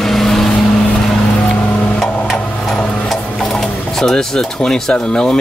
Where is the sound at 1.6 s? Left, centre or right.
Left.